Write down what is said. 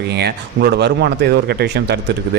இருக்கீங்க. உங்களோட வருமானத்தை ஏதோ ஒரு கெட்ட விஷயம் தடுத்து இருக்குது.